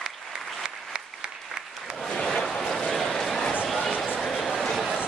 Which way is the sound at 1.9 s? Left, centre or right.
Centre.